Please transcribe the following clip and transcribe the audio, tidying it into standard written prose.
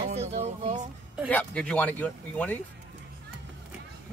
This is oval. Yeah. Did you want to eat one of these?